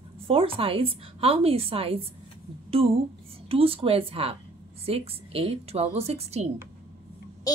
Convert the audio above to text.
Four sides. How many sides do two squares have? 6, 8, 12 or 16?